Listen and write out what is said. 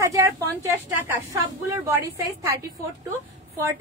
1050 টাকা। সবগুলোর body size 34 to 40।